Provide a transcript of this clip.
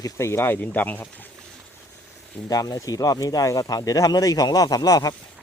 14 ไร่ดินดำครับ ดินดำนะฉีดรอบนี้ได้ก็ทำเดี๋ยวจะทำได้อีก2 รอบ3 รอบครับ